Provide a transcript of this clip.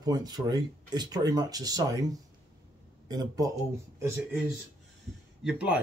0.3 is pretty much the same in a bottle as it is your blade.